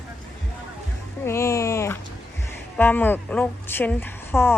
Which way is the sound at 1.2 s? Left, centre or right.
Centre.